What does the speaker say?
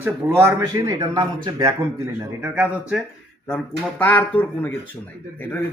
হচ্ছে blower machine, এটার নাম হচ্ছে ভ্যাকুয়াম ক্লিনার। এটার কাজ হচ্ছে, কারণ কোনো তার তোর কোনো কিছু নাই, এটার।